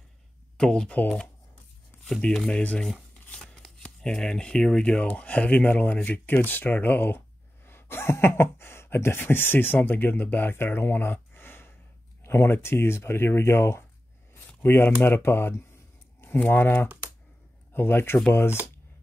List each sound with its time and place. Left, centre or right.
0.6 s speech: centre
2.2 s speech: centre
3.8 s speech: left
12.2 s speech: left